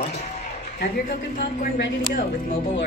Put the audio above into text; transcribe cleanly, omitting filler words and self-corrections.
Have your Coke and popcorn ready to go with mobile.